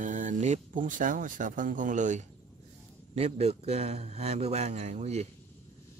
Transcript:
Nếp 46 xà phân con lười. Nếp được 23 ngày quý vị.